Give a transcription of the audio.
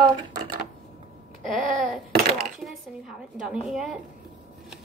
If you're watching this and you haven't done it yet,